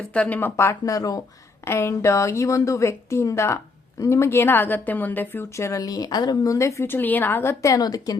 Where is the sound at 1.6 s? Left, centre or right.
Left.